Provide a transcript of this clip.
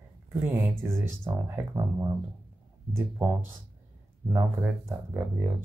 Clientes estão reclamando de pontos não creditados. Gabriel.